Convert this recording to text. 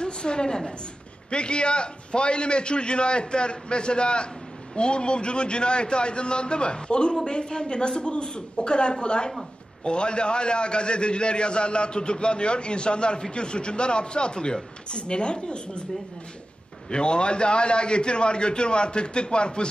Söylenemez. Peki ya faili meçhul cinayetler, mesela Uğur Mumcu'nun cinayeti aydınlandı mı? Olur mu beyefendi, nasıl bulunsun? O kadar kolay mı? O halde hala gazeteciler, yazarlar tutuklanıyor, insanlar fikir suçundan hapse atılıyor. Siz neler diyorsunuz beyefendi? O halde hala getir var, götür var, tık tık var, fıs.